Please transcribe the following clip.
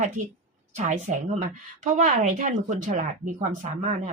อาทิตย์ฉายแสงเข้ามา เพราะว่าอะไรท่านเป็นคนฉลาดมีความสามารถนะคะ